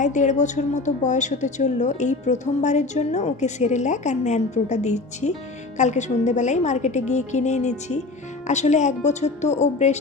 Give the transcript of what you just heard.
1.5 বছর মতো বয়স হতে চললো, এই প্রথমবারের জন্য ওকে সেরেল্যাক আর ন্যানপ্রোটা দিচ্ছি। কালকে সন্ধেবেলায় মার্কেটে গিয়ে কিনে এনেছি। আসলে 1 বছর তো ও ব্রেস্ট